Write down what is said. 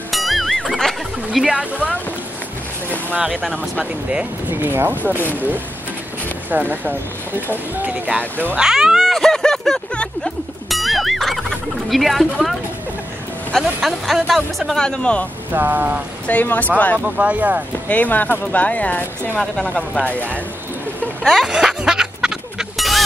Ginagawa mo. Gusto niyo makakita ng mas matindi? Sige nga, mas matindi. Sana, sana. Pakita mo na. Delikado. Ah! Ginagawa mo. Ano tawag mo sa mga ano mo? Sa iyong mga squad? Mga kababayan. Hey mga kababayan. Gusto niyo makita ng kababayan?